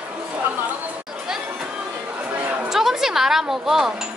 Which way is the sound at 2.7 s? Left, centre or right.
Centre.